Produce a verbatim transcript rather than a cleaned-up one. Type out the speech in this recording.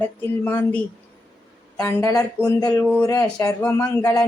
மாந்தி தண்டலர் கூந்தல் ஊர சர்வமங்கள.